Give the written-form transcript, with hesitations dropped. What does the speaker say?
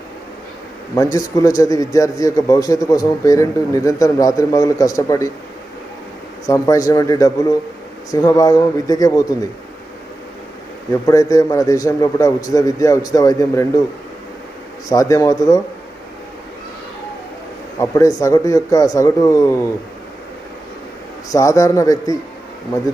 మంచి స్కూల్లో చదివి విద్యార్థి యొక్క భవిష్యత్తు కోసం పేరెంట్ నిరంతరం రాత్రింబగళ్ళు కష్టపడి సంపాదించినటువంటి డబ్బులు సింహభాగం విద్యకే పోతుంది. ఎప్పుడైతే మన దేశంలో కూడా ఉచిత విద్య, ఉచిత వైద్యం రెండు సాధ్యమవుతుందో అప్పుడే సగటు సాధారణ వ్యక్తి మధ్య.